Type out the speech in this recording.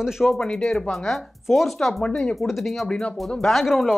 வந்து ஷோ பண்ணிட்டே இருப்பாங்க. 4 ஸ்டாப் மட்டும் நீங்கள் கொடுத்துட்டீங்க அப்படின்னா போதும், பேக்ரவுண்டில்.